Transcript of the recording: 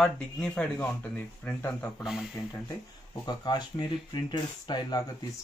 Dignified గా ఉంటుంది print అంతా కూడా. మనకి ఏంటంటే ఒక కాశ్మీరీ ప్రింటెడ్ స్టైల్ లాగా.